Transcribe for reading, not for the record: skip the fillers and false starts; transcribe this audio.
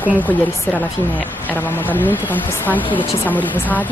Comunque ieri sera alla fine eravamo talmente tanto stanchi che ci siamo riposati.